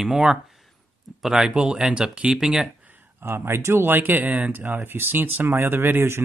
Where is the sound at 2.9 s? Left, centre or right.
Right.